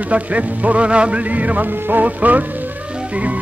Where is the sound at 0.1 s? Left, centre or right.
Right.